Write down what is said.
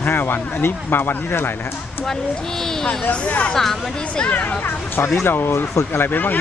5 วัน อันนี้มาวันที่เท่าไหร่แล้วฮะ วันที่3วันที่4แล้วครับ ตอนนี้เราฝึกอะไรไปบ้าง?